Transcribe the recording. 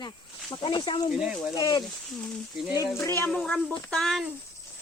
Makani sa among bukid. Libre among rambutan.